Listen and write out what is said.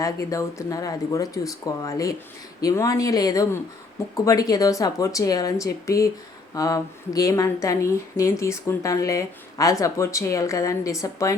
ఇదవుతున్నారో అది కూడా చూసుకోవాలి. ఇమాన్యుయల్ ఏదో ముక్కుబడికి ఏదో సపోర్ట్ చేయాలని చెప్పి గేమ్ అంతాని నేను తీసుకుంటానులే, వాళ్ళు సపోర్ట్ చేయాలి కదా అని డిసప్పాయింట్.